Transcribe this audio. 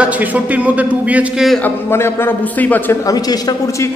66-র মধ্যে 2 BHK, মানে আপনারা বুঝতেই পারছেন। আমি চেষ্টা করছি।